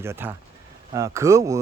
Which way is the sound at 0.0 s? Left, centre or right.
Centre.